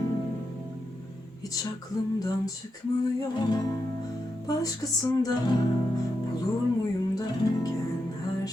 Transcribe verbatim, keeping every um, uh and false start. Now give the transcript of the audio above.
Hiç aklımdan çıkmıyor, başkasında bulur muyum derken her.